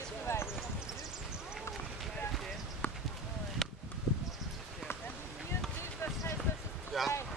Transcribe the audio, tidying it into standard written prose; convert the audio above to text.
Ja.